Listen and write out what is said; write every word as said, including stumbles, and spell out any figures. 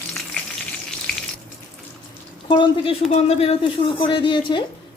ফোড়ন থেকে সুগন্ধ বেরোতে শুরু করে দিয়েছে।